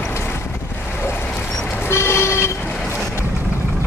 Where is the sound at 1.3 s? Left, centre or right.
Centre.